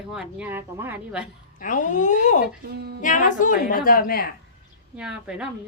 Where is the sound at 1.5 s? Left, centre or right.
Left.